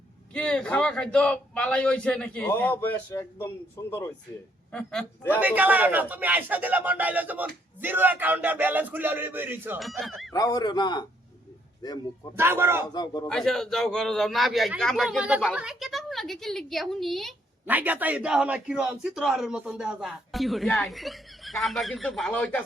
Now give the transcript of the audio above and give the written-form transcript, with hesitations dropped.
কি খাওয়া খাদ্য বালাই হইছে নাকি? ও বেশ, একদম সুন্দর হইছে। তুমি গেলাও না, তুমি আইসা দিলে মন ডাইলো যেমন জিরো অ্যাকাউন্টের ব্যালেন্স খুলে লই বেরিয়েছো। রাও রে না যে মুখ। যাও করো। যাও করো। আচ্ছা যাও ঘরে যাও না বিয়াই, কামটা কিন্তু ভালো। লাগে তখন লাগে কি লিখিয়া শুনি। নাইগা তাই দেখো না কিরম চিত্রহারের মতন দেখা যায়। বিয়াই, কামটা কিন্তু ভালো হইতাছে।